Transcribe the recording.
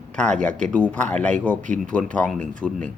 ถ้าอยากจะดูพระอะไรก็พิมพ์ทวนทอง101